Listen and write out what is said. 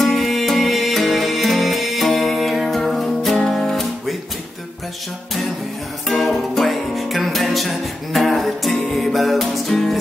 We take the pressure and we throw away. Conventionality belongs to